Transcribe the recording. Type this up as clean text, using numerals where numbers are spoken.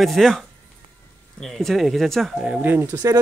드세요? 예. 괜찮아요? 예, 괜찮죠? 예, 우리 형님 또 세련.